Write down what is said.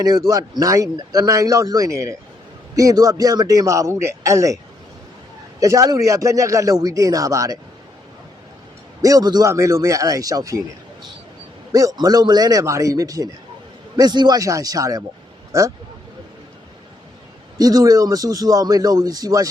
တွေကို သူကနိုင်တနိုင်လောက်လွှင့်နေတယ်ပြီးရင် သူကပြန်မတင်ပါဘူးတဲ့။အဲ့လေတခြားလူတွေကဖြတ်ညှပ်ကပ်လုပ်ပြီးတင်တာပါတဲ့မင်းကိုဘယ်သူကမေးလို့မင်းကအဲ့ဒါလျှောက်ဖြေနေတယ်မင်းမလုံမလဲနဲ့ဘာတွေမင်းဖြစ်နေမင်းစီးပွားရှာရှာတယ်ပေါ့ဟမ်ပြည်သူတွေကိုမဆူဆူအောင်မင်းလုပ်ပြီးစီးပွား။